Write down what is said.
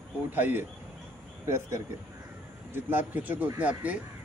को उठाइए प्रेस करके। जितना आप खींचोगे उतने आपके।